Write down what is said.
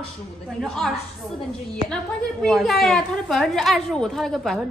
25的 25%，1/4。那关键不应该呀，他的25%，他那个百分。